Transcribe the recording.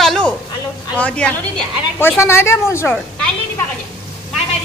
আলু? অঁ, দিয়া। পইচা নাই দে মোৰ ওচৰত।